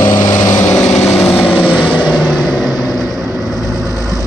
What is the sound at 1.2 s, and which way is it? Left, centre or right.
Vehicle, left.